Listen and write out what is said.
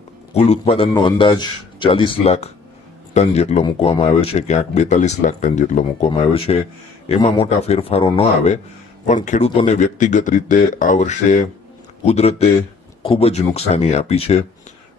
કુલ ઉત્પાદનનો અંદાજ 40 લાખ ટન જેટલો મૂકવામાં આવ્યો છે, ક્યાંક 42 લાખ ટન જેટલો મૂકવામાં આવ્યો છે. એમાં મોટા ફેરફારો ન આવે, પણ ખેડૂતોને વ્યક્તિગત રીતે આ વર્ષે કુદરતે ખૂબ જ નુકસાની આપી છે.